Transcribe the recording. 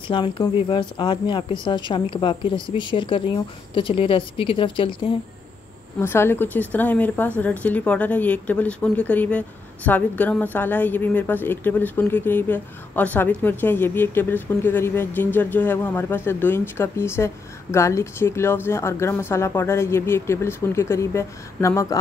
अस्सलाम वालेकुम व्यूअर्स, आज मैं आपके साथ शामी कबाब की रेसिपी शेयर कर रही हूँ। तो चलिए रेसिपी की तरफ चलते हैं। मसाले कुछ इस तरह है मेरे पास। Red chilli powder है, ये 1 टेबल स्पून के करीब है। साबित गरम मसाला है, ये भी मेरे पास 1 टेबल स्पून के करीब है। और साबित मिर्चें हैं, ये भी 1 टेबल स्पून के करीब है। जिंजर जो है वो हमारे पास 2 इंच का पीस है। गार्लिक 6 क्लोव्स हैं और गरम मसाला पाउडर है, ये भी 1 टेबल स्पून के करीब है। नमक।